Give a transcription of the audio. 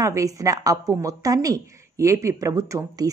వేసిన అప్పు మొత్తాన్ని ఏపీ ప్రభుత్వం.